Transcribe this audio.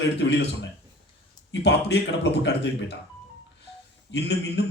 எடுத்து வெளியில சொன்னேன். இப்போ அப்படியே கிடப்புல போட்டு அடுத்தது போயிட்டான். இன்னும் இன்னும்.